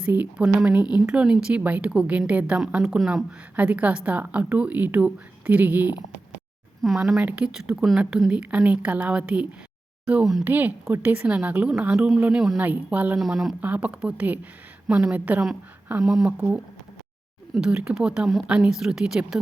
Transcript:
పున్నమిని ఇంట్లో నుంచి బయటకు గెంటేద్దాం అనుకున్నాం. అది కాస్త అటూ ఇటూ తిరిగి మన మెడకి చుట్టుకున్నట్టుంది అని కళావతి ఉంటే, కొట్టేసిన నగలు నా రూమ్లోనే ఉన్నాయి. వాళ్ళను మనం ఆపకపోతే మనమిద్దరం అమ్మమ్మకు దొరికిపోతాము అని శృతి చెప్తుంది.